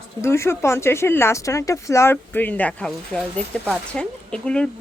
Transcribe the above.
250-এর last একটা flower print দেখাবো, দেখতে পাচ্ছেন এগুলোর।